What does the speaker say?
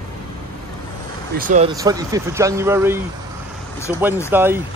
It's the 25th of January. It's a Wednesday.